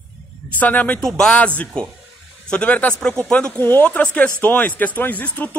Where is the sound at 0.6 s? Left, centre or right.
Left.